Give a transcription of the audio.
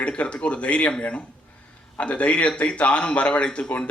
எடுக்கிறதுக்கு ஒரு தைரியம் வேணும். அந்த தைரியத்தை தானும் வரவழைத்து கொண்டு.